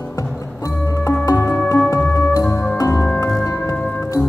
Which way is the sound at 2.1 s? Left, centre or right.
Left.